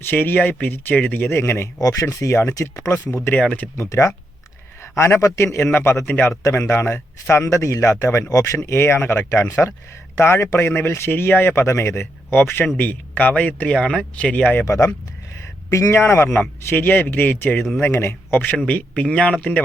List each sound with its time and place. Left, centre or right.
0.0 s speech: left
1.3 s speech: left
1.8 s speech: left
2.3 s speech: left
2.6 s a man's voice: left
2.9 s a man's voice: left
7.4 s a man's voice: left
9.3 s a man's voice: left
14.6 s a man's voice: left; by 19.6 s centre